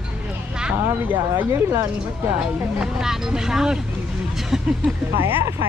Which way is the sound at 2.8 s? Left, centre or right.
Centre.